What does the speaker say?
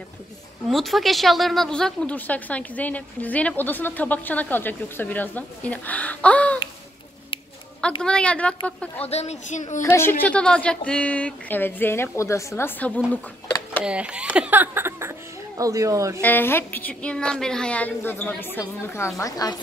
Mutfak eşyalarından uzak mı dursak sanki Zeynep? Zeynep odasına tabak çanak alacak yoksa birazdan. Yine. Aa! Aklıma ne geldi, bak bak bak. Odan için uygun Kaşık çatal alacaktık. Evet, Zeynep odasına sabunluk alıyor. Hep küçüklüğümden beri hayalimde odama bir sabunluk almak. Artık